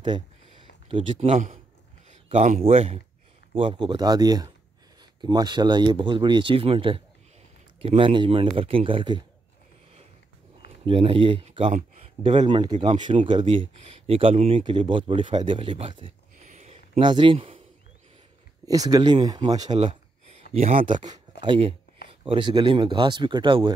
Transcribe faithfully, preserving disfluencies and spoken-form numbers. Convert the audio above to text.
है। तो जितना काम हुआ है वो आपको बता दिया कि माशाल्लाह ये बहुत बड़ी अचीवमेंट है कि मैनेजमेंट वर्किंग करके जो है ना ये काम डेवलपमेंट के काम शुरू कर दिए। ये कॉलोनी के लिए बहुत बड़े फ़ायदे वाली बात है। नाजरीन, इस गली में माशाल्लाह यहाँ तक आइए और इस गली में घास भी कटा हुआ है।